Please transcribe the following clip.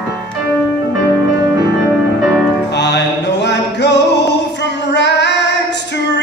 I know I'd go from rags to